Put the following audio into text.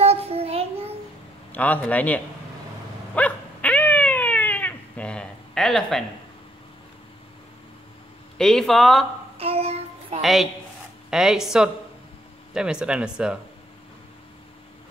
អូ សលេងនេះ Elephant. E for Elephant. H H សុទ្ធតែមានសុទ្ធ dinosaur.